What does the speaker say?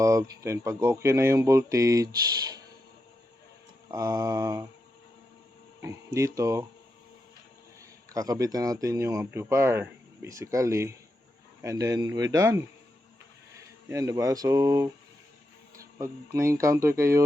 Then pag okay na yung voltage, dito, kakabitan natin yung amplifier, basically. And then we're done. Yan, diba? So, pag na-encounter kayo